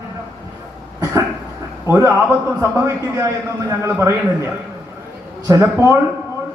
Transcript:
ഒരു ആപത്തും സംഭവിക്കില്ല എന്നൊന്നും ഞങ്ങൾ പറയുന്നില്ല. ചിലപ്പോൾ.